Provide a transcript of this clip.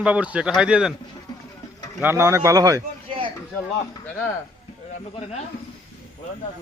বাবুর্চি, একটা হাই দিয়ে দেন, রান্না অনেক ভালো হয়। ইনশাআল্লাহ।